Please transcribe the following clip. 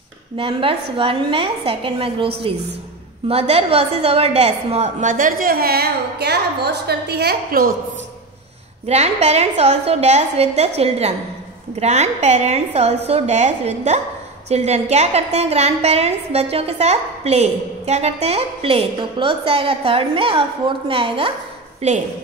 Members one में, second में groceries. Mother washes our dash. Mother जो है वो क्या वॉश करती है? Clothes. Grandparents also dash with the children. Grandparents also dash with the children. क्या करते हैं ग्रैंड पेरेंट्स बच्चों के साथ? प्ले। क्या करते हैं? प्ले। तो क्लोथ्स आएगा थर्ड में और फोर्थ में आएगा प्ले।